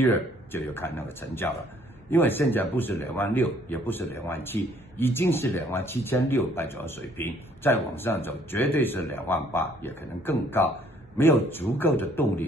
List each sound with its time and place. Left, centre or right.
0.0 s a man's voice: centre